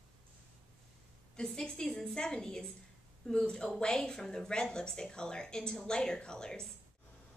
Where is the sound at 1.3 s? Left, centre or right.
Centre.